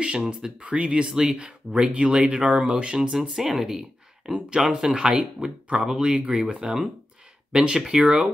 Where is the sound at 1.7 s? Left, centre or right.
Right.